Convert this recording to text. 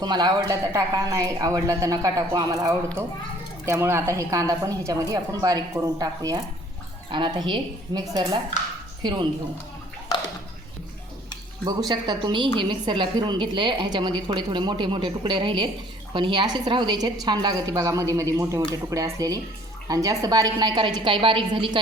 तुम्हाला आवडला तर टाका, नाही आवडला तर नका टाकू, आम्हाला आवडतो. त्यामुळं आता हे कांदा पण ह्याच्यामध्ये आपण बारीक करून टाकूया. आणि आता हे मिक्सरला फिरवून घेऊ. बघू शकता तुम्ही, हे मिक्सरला फिरवून घेतले. ह्याच्यामध्ये थोडे थोडे मोठे मोठे तुकडे राहिलेत, पण हे असेच राहू द्यायचे, छान लागते बघा मध्ये मध्ये मोठे मोठे तुकडे असलेले. आणि जास्त बारीक नाही करायची, काही बारीक झाली काही.